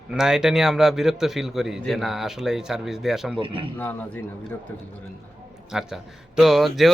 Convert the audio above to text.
না এটা নিয়ে আমরা বিরক্ত ফিল করি যে না আসলে এই সার্ভিস দেওয়া সম্ভব না? না না, জি না, বিরক্ত ফিল করেন না। আচ্ছা, তো।